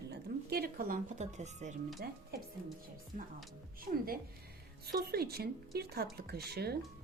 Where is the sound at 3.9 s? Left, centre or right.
Right.